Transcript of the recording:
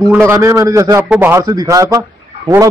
दूर लगाने हैं, मैंने जैसे आपको बाहर से दिखाया था, थोड़ा।